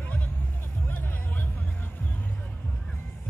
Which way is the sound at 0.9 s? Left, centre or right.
Left.